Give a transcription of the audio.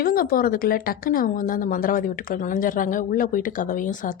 இவங்க போகிறதுக்குள்ள டக்குன்னு அவங்க வந்து அந்த மந்திரவாதி வீட்டுக்குள்ள நுழைஞ்சிடுறாங்க. உள்ளே போயிட்டு கதவையும் சாத்தி.